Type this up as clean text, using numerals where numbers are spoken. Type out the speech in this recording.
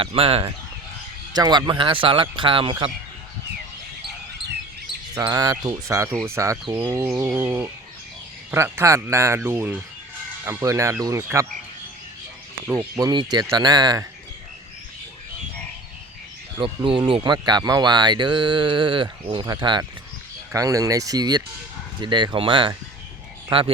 มา จังหวัดมหาสารคามครับ สาธุสาธุสาธุ พระธาตุนาดูน อำเภอนาดูนครับ ลูกบ่มีเจตนา ลบหลู่ลูกมากราบมาไหว้เด้อองค์พระธาตุ ครั้งหนึ่งในชีวิตที่ได้เข้ามา พาพี่